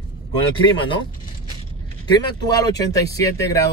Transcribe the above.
Con el clima, ¿no? Clima actual 87 grados.